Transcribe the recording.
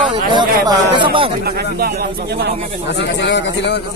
Oke, Bang. Besok, Bang. Kasih bang, waktunya bang. Kasih lewat, kasih lewat.